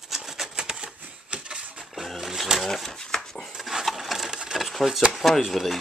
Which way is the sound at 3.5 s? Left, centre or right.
Centre.